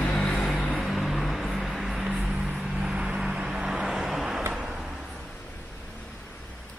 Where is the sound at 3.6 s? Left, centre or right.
Centre.